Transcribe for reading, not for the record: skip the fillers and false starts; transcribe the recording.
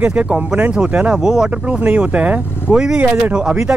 इसके कंपोनेंट्स होते हैं ना वो वाटरप्रूफ नहीं होते हैं। कोई भी गैजेट हो, अभी तक।